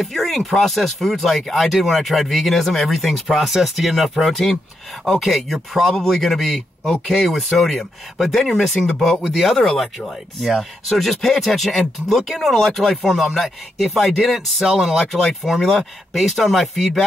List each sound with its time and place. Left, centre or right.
0.0 s a man's voice: centre
9.3 s speech: centre